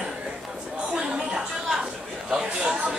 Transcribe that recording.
Goedemiddag.